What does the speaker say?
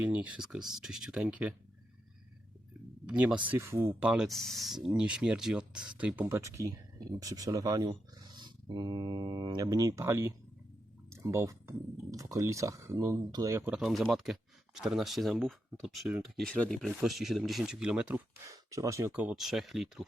Silnik, wszystko jest czyściuteńkie. Nie ma syfu, palec nie śmierdzi od tej pompeczki przy przelewaniu. Mniej pali, bo w okolicach, no tutaj akurat mam zębatkę 14 zębów, to przy takiej średniej prędkości 70 km przeważnie około 3 litrów.